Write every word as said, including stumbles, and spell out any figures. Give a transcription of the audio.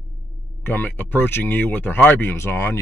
coming approaching you with their high beams on.